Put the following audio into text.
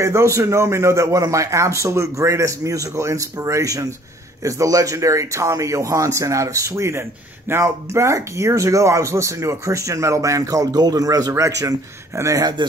Those who know me know that one of my absolute greatest musical inspirations is the legendary Tommy Johansson out of Sweden. Now, back years ago, I was listening to a Christian metal band called Golden Resurrection, and they had this